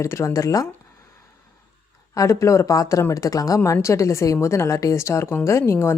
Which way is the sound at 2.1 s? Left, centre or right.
Left.